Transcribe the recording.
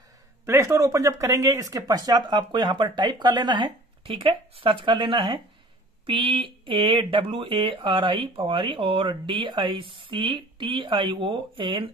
Play store open जब करेंगे इसके पश्चात आपको यहाँ पर टाइप कर लेना है, ठीक है, सर्च कर लेना है PAWARI Pawari और DICTIONARY।